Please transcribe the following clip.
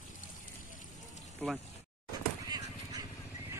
План.